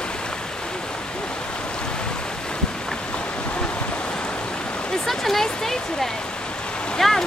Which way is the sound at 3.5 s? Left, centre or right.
Left.